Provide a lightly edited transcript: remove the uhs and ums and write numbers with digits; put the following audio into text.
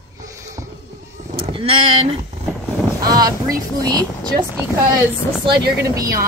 And then, briefly, just because the sled you're going to be